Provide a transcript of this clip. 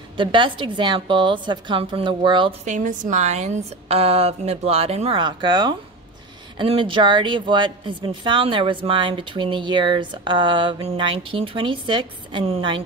The best examples have come from the world-famous mines of Mibladen in Morocco, and the majority of what has been found there was mined between the years of 1926 and